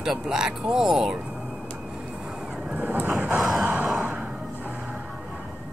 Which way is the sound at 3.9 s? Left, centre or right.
Right.